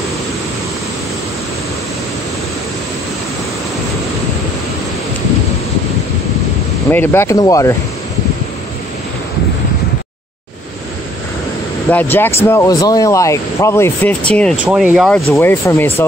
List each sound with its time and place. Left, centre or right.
6.9 s speech: centre
11.9 s speech: centre